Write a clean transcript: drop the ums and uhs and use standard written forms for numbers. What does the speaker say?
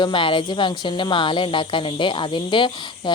Marriage ഫംഗ്ഷന് മാല ഉണ്ടാക്കാനുണ്ട്. അതിന്റെ.